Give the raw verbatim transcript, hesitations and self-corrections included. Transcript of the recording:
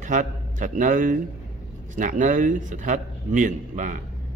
ថិត ស្ថិតនៅ ស្នាក់នៅ ស្ថិត មាន បាទ។